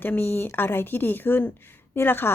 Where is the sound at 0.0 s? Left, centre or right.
Left.